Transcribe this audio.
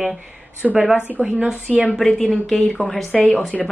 Súper básicos y no siempre tienen que ir con jersey, o si le